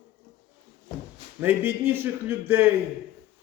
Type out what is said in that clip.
Найбідніших людей.